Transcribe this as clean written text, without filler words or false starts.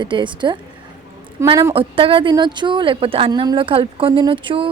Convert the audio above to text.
Taste. మనం ఒత్తగా తినొచ్చు, లేకపోతే అన్నంలో కలుపుకొని తినొచ్చు.